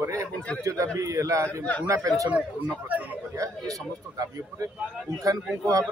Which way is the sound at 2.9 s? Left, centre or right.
Right.